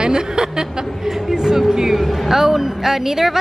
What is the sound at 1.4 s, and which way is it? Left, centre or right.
Speech, right.